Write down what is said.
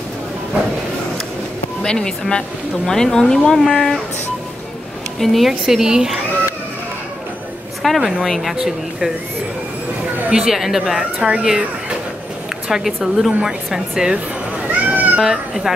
But anyways, I'm at the one and only Walmart in New York City. It's kind of annoying actually because usually I end up at Target. Target's a little more expensive, but if I